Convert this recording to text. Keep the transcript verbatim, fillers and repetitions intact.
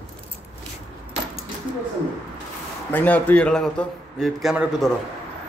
ভাই না, একটু ইয়েটা লাগাও তো, এই ক্যামেরা একটু ধরো।